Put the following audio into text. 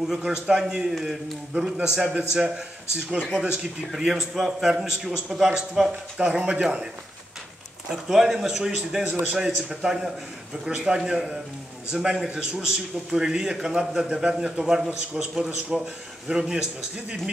У використанні беруть на себе це сільськогосподарські підприємства, фермерські господарства та громадяни. Актуальним на сьогоднішній день залишається питання використання земельних ресурсів, тобто релі, яка надана для ведення товарно сільськогосподарського виробництва. Слід